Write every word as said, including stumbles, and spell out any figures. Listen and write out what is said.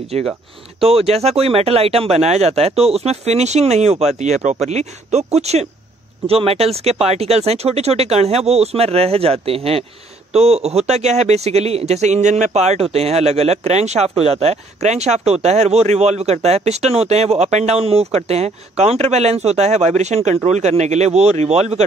लीजिएगा। तो जैसा कोई मेटल आइटम बनाया जाता है तो उसमें फिनिशिंग नहीं हो पाती है प्रॉपरली, तो कुछ जो मेटल्स के पार्टिकल्स हैं, छोटे छोटे कण हैं, वो उसमें रह जाते हैं। तो होता क्या है बेसिकली, जैसे इंजन में पार्ट होते हैं अलग अलग, क्रैंक शाफ्ट हो जाता है, क्रैंक शाफ्ट होता है वो रिवॉल्व करता है, पिस्टन होते हैं वो up and down move करते हैं, काउंटर बैलेंस होता है वाइब्रेशन कंट्रोल करने के लिए, वो रिवॉल्व।